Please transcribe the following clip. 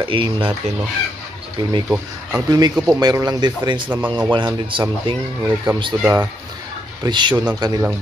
Aim natin, no, sa Pilmico. Ang Pilmico po, mayroon lang difference na mga 100 something when it comes to the presyo ng kanilang